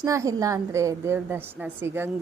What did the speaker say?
ಇಲ್ಲ ಅಂದರೆ ದೇವ್ರ ದರ್ಶನ ಸಿಗಂಗೆ.